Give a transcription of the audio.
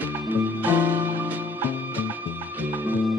(no speech)